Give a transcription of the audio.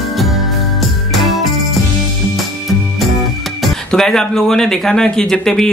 तो गाइज आप लोगों ने देखा ना कि जितने भी